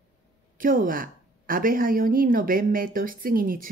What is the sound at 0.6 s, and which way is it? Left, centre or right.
Speech, right.